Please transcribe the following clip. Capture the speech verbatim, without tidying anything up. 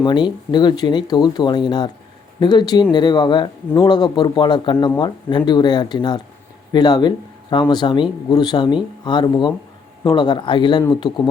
மணி நிகழ்ச்சியினை தொகுத்து வழங்கினார். நிகழ்ச்சியின் நிறைவாக நூலக பொறுப்பாளர் கண்ணம்மாள் நன்றி உரையாற்றினார். விழாவில் ராமசாமி, குருசாமி, ஆறுமுகம், நூலகர் அகிலன் முத்துக்குமார்.